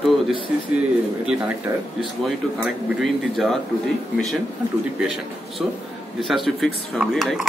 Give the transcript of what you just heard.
So this is the metal connector. This is going to connect between the jar to the machine and to the patient. So this has to fix firmly like.